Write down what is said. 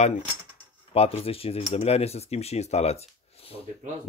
Ani, 40-50 de milioane să schimbi și instalația. Sau de plasmă.